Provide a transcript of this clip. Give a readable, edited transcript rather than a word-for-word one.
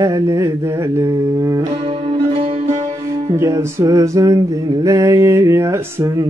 Deli deli. Gel sözün dinleyin yasın.